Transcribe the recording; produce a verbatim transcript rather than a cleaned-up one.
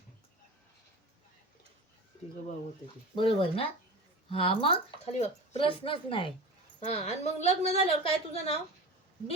तिघं भाऊ होते ते. बरोबर ना? हा, मग खाली बघ. प्रश्नच नाही. हा, आणि मग लग्न झाल्यावर काय तुझं नाव?